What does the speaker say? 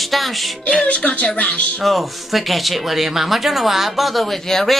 Stash. Who's got a rash? Oh, forget it, will you, Mum? I don't know why I bother with you, really.